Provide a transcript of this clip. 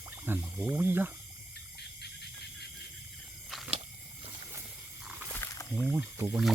นั่น โอ้ยยะ โอ้ย ตัวบ่ใหญ่